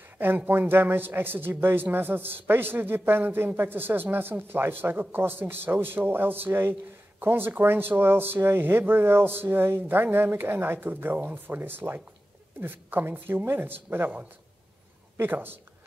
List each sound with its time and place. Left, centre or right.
0.5 s a man's voice: right